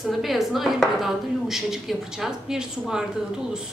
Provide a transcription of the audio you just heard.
Beyazını ayırmadan da yumuşacık yapacağız. Bir su bardağı dolusu.